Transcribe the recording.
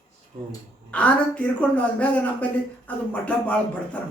ಆನಂದ್ ತೀರ್ಕೊಂಡು ಹೋದ್ಮ್ಯಾಗ ನಮ್ಮಲ್ಲಿ ಅದು ಮಠ ಭಾಳ ಬಡತನ.